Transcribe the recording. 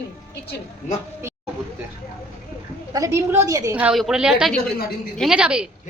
কিচ্ছু নেই। না। তাহলে ডিমগুলো দিয়ে দে। হ্যাঁ, ওই উপরের লেয়ারটাই ডিম না, ডিম ভেঙে যাবে।